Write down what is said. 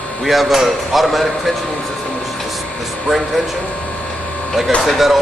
We have an automatic tensioning system, which is the spring tension. Like I said, that all